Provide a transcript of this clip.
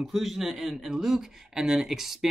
Conclusion in Luke, and then expand.